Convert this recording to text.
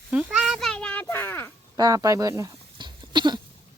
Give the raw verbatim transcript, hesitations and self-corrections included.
ป้าไปแล้วป้า ป้าไปเบิดนะ